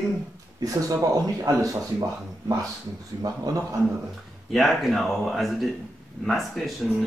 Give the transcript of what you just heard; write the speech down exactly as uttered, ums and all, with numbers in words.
Ist das aber auch nicht alles, was Sie machen, Masken. Sie machen auch noch andere. Ja, genau. Also die Maske ist ein